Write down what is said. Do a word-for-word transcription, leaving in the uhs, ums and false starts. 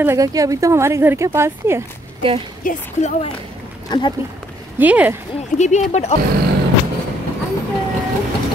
लगा कि अभी तो हमारे घर के पास ही है। क्या? यस, खुला हुआ है। I am happy. ये है, ये भी है, बट।